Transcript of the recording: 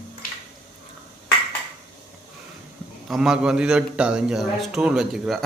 அம்மாவுக்கு வந்து இதை எட்டாது, இங்கே ஸ்டூல் வச்சுக்கிறா.